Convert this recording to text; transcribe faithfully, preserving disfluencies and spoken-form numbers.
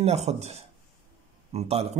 ناخذ ننطلق.